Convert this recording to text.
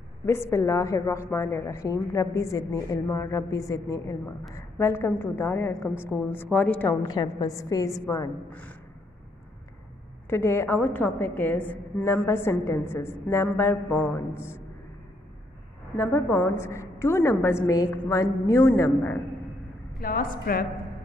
Bismillahirrahmanirrahim. Rabbi Zidni Ilma, Rabbi Zidni Ilma. Welcome to Dar Arqam School's Ghauri Town Campus Phase 1. Today our topic is number sentences, number bonds. Number bonds, two numbers make one new number. Class prep.